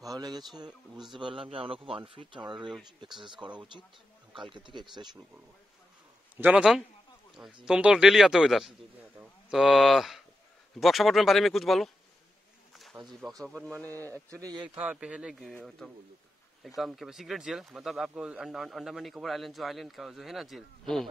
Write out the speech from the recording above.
ভালো লেগেছে, বুঝতে পারলাম যে আমরা খুব আনফিট, আমরা রোজ এক্সারসাইজ করা উচিত। কালকে থেকে এক্সারসাইজ শুরু করব। जोनाथन, तुम तो डेली आते हो इधर, तो बक्सा फोर्ट में बारे में कुछ बोलो। हाँ जी, बक्सा फोर्ट माने एक्चुअली ये था पहले एकदम क्या सीक्रेट जेल, मतलब आपको अंडमान निकोबार आइलैंड जो आइलैंड का जो है ना जेल।